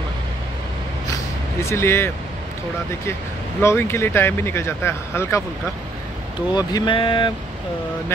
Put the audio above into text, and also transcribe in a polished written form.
इसीलिए थोड़ा देखिए ब्लॉगिंग के लिए टाइम भी निकल जाता है हल्का फुल्का। तो अभी मैं।